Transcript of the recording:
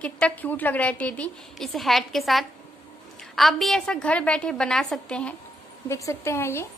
कितना क्यूट लग रहा है टेडी इस हैट के साथ। आप भी ऐसा घर बैठे बना सकते हैं, देख सकते हैं ये।